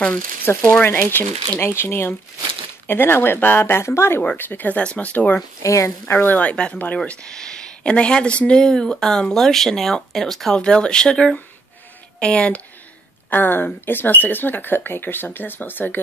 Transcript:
From Sephora and H&M. And then I went by Bath & Body Works because that's my store, and I really like Bath & Body Works. And they had this new lotion out, and it was called Velvet Sugar. And it smells like a cupcake or something. It smells so good.